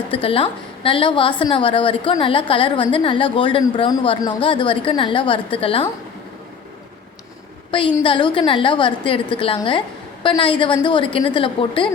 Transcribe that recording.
வறுத்துக்கலாம். நல்லா வாசனை வர வரைக்கும் நல்லா கலர் வந்து நல்லா கோல்டன் ப்ரௌன் வரணுங்க. அது வரைக்கும் நல்லா வறுத்துக்கலாம். இப்போ இந்த அளவுக்கு நல்லா வறுத்து எடுத்துக்கலாங்க. இப்போ நான் இதை வந்து ஒரு கிண்ணத்தில் போட்டு.